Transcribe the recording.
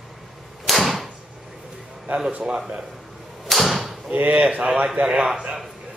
That looks a lot better. Yes, I like that a lot.